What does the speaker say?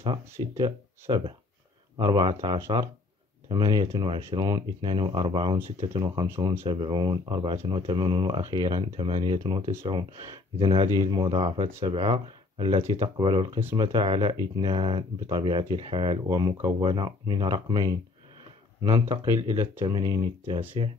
6 7، 14، 28، 42، 56، 70، 84، وأخيرا 98. إذن هذه المضاعفات 7 التي تقبل القسمة على 2 بطبيعة الحال ومكونة من رقمين. ننتقل إلى التمرين التاسع.